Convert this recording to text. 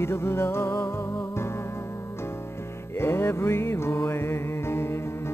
Of love everywhere.